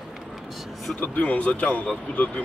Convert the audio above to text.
Что-то дымом затянуто, откуда дым?